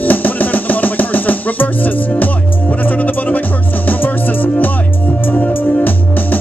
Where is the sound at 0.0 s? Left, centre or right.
Left.